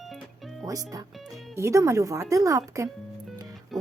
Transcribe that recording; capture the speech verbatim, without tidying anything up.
Ось так. І домалювати лапки.